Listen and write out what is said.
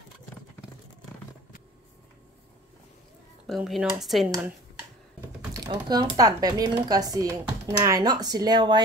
เบิ่งพี่น้องเส้นมัน เอาเครื่องตัดแบบนี้มันก็สิง่ายเนาะสิแล้วไว